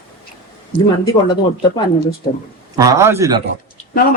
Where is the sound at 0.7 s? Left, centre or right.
Centre.